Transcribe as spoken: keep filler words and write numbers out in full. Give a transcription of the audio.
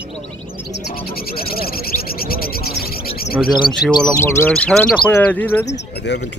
هادي راه نمشي والله ما بارك. شحال عندها خويا هادي هادي؟ هادي بنت.